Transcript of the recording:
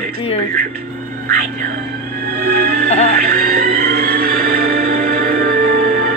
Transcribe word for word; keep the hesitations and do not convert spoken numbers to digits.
Beard. Beard. I know.